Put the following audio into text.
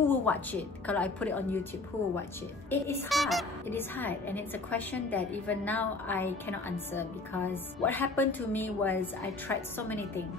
Who will watch it? Kalau I put it on YouTube, who will watch it? It is hard. It is hard. And it's a question that even now I cannot answer, because what happened to me was I tried so many things.